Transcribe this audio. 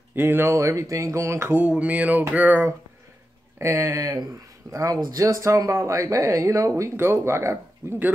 You know, everything going cool with me and old girl. And I was just talking about like, man, you know, we can go, we can get